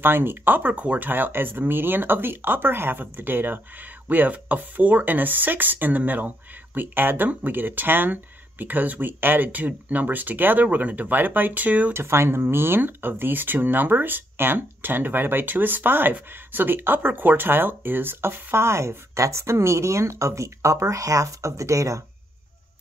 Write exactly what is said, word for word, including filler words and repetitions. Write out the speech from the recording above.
Find the upper quartile as the median of the upper half of the data. We have a four and a six in the middle. We add them, we get a ten. Because we added two numbers together, we're going to divide it by two to find the mean of these two numbers, and ten divided by two is five. So the upper quartile is a five. That's the median of the upper half of the data.